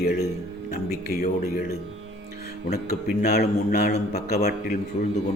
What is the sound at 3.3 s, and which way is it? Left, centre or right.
A man's voice, left.